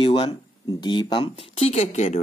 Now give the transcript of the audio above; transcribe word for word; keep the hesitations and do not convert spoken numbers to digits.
One D পাম। ঠিক একেদৰে।